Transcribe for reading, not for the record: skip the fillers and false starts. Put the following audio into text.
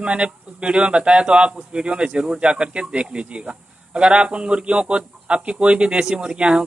मैंने उस वीडियो में बताया, तो आप उस वीडियो में ज़रूर जा कर के देख लीजिएगा। अगर आप उन मुर्गियों को, आपकी कोई भी देसी मुर्गियां हैं,